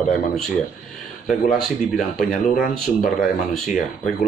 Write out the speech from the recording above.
Daya manusia, regulasi di bidang penyaluran sumber daya manusia,